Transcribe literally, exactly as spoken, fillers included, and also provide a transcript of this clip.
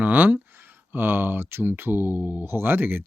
어, 중투호가 되겠죠.